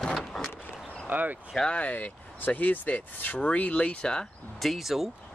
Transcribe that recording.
Okay, so here's that 3 litre diesel.